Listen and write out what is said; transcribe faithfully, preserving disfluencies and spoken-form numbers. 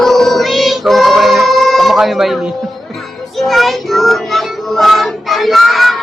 Kamukha ni, kamukha ni Miley. Ika'y.